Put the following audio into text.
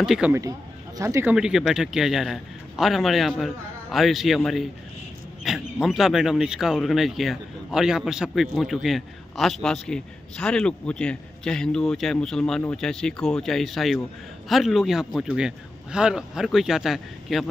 शांति committee की बैठक किया जा रहा है और हमारे यहाँ पर आईसी हमारी ममता मैडम ने इसका ऑर्गेनाइज किया और यहाँ पर सब कोई पहुँच चुके हैं। आसपास के सारे लोग पहुँचे हैं, चाहे हिंदू हो, चाहे मुसलमान हो, चाहे सिख हो, चाहे ईसाई हो, हर लोग यहाँ पहुँच चुके हैं। हर कोई चाहता है कि।